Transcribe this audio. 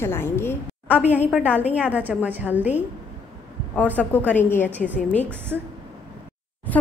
चलाएंगे। अब यहीं पर डाल देंगे आधा चम्मच हल्दी और सबको करेंगे अच्छे से मिक्स।